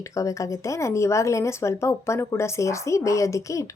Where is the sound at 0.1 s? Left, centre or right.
Left.